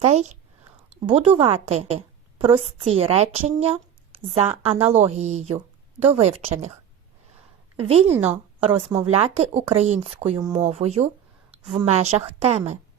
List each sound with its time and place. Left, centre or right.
0.0 s a woman's voice: right
7.8 s a woman's voice: centre